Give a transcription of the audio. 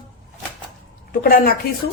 ટુકડા નાખીશું.